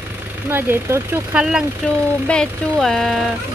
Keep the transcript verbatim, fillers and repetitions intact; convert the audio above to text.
Nó vậy tôi chú khá lăng chú bé chú à.